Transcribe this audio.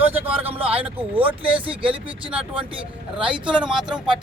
నియోజకవర్గంలో ఆయనకు ఓట్లేసి గెలిపించినటువంటి రైతులను మాత్రం.